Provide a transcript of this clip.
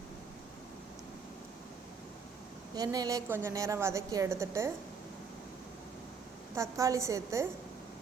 எண்ணெயிலே கொஞ்சம் நேரம் வதக்கி எடுத்துட்டு தக்காளி சேர்த்து.